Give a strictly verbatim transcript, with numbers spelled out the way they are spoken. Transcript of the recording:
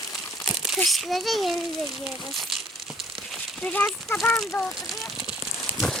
Kuşlara yem veriyoruz. Biraz taban dolduruyor.